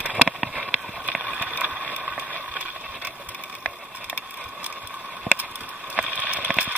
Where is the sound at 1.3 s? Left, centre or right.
Right.